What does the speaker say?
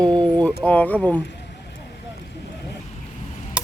ออกครับผม